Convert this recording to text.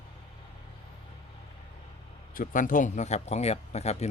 ชุดฟันธงนะครับของแอดนะครับพี่